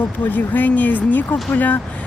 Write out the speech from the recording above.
Євгенія з Нікополя.